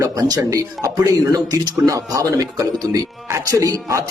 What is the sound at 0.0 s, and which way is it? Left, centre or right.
A man's voice, right.